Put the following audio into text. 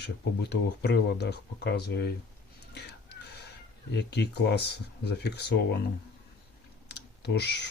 Побутових приладах показує, який клас зафіксовано. Тож.